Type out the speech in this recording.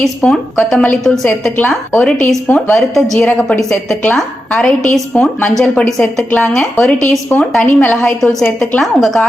Teaspoon கொத்தமல்லி தூள் சேர்த்துக்கலாம். 1 டீஸ்பூன் வறுத்த ஜீரக பொடி சேர்த்துக்கலாம். அரை டீஸ்பூன் மஞ்சள் பொடி சேர்த்துக்கலாங்க. 1 டீஸ்பூன் தனி மிளகாய் தூள் சேர்த்துக்கலாம். உங்க